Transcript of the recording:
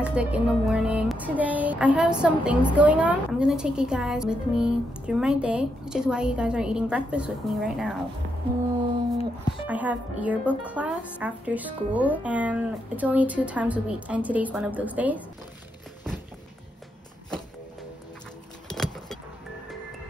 In the morning. Today I have some things going on. I'm gonna take you guys with me through my day, which is why you guys are eating breakfast with me right now. I have yearbook class after school and it's only 2 times a week, and today's one of those days.